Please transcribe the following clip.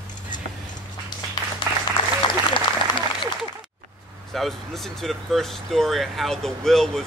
So I was listening to the first story of how the will was